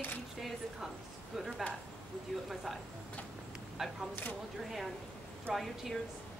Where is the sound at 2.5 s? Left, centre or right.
Centre.